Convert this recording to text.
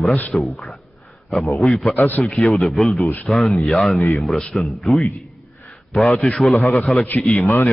مرسته وکړه. اما هغوی په اصل کې یو د بل دوستان یعنی مرستندوی دي. پاتې شول هغه خلک چې ایمان.